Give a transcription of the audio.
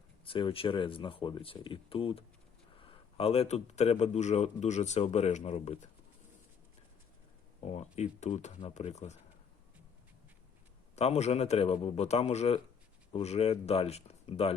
Цей очерет знаходиться. І тут. Але тут треба дуже, дуже це обережно робити. О, і тут, наприклад. Там уже не треба, бо там уже далі.